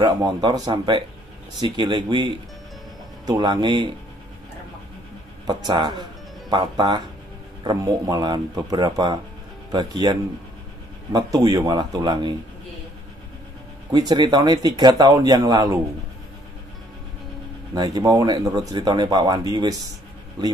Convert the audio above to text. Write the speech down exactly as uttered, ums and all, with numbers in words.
Motor sampai sikile kuwi tulange pecah, patah, remuk, malahan beberapa bagian metu ya malah tulange. Kuwi ceritane tiga tahun yang lalu. Nah, iki mau nek nurut ceritane Pak Wandi wis.